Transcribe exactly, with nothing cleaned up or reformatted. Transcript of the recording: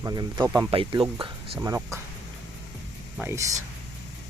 Maganda to, pampaitlog sa manok. Mais.